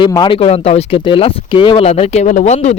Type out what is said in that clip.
ಮಾಡಿಕೊಳ್ಳುವಂಥ ಅವಶ್ಯಕತೆ ಇಲ್ಲ. ಕೇವಲ ಅಂದರೆ ಕೇವಲ ಒಂದು.